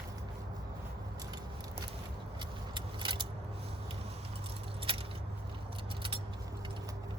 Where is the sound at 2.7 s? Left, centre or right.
Centre.